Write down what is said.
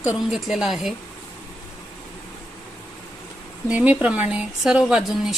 करून घेतलेला आहे. नेहमीप्रमाणे सर्व बाजूंनी.